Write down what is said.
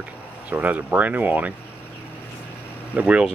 So it has a brand new awning. The wheels.